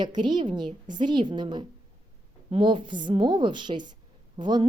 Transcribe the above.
Як рівні з рівними. Мов змовившись, вони.